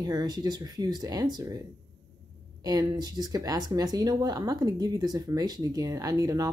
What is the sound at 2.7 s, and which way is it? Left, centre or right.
A woman's voice, centre.